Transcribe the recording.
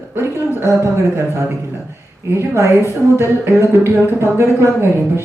ഒരിക്കലും പങ്കെടുക്കാൻ സാധിക്കില്ല. 7 വയസ്സ് മുതൽ ഉള്ള കുട്ടികൾക്ക് പങ്കെടുക്കുവാൻ കഴിയും. പക്ഷെ.